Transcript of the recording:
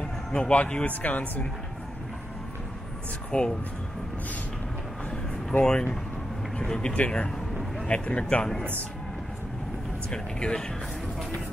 Milwaukee, Wisconsin. It's cold. Going to go get dinner at the McDonald's. It's gonna be good.